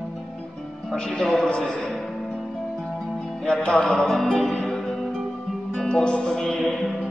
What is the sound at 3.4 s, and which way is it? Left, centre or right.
Music, centre.